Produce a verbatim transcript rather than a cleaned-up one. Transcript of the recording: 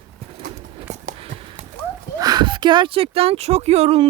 Gerçekten çok yorulmuş.